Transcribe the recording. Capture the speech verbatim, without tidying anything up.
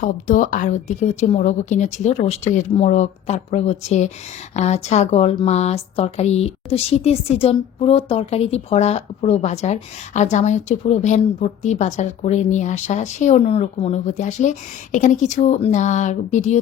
শব্দ। আর ওদিকে হচ্ছে মোরগও কিনেছিল, রোস্টের মোরগ, তারপরে হচ্ছে ছাগল, মাছ, তরকারি। তো শীতের সিজন, পুরো তরকারি দিয়ে ভরা পুরো বাজার। আর জামাই হচ্ছে পুরো ভ্যান ভর্তি বাজার করে নিয়ে আসা, সে অন্যরকম অনুভূতি। আসলে এখানে কিছু ভিডিও।